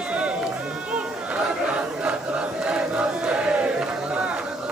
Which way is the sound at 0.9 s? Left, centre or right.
Centre.